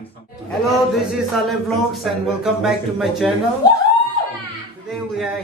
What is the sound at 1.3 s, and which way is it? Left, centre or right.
Speech, centre.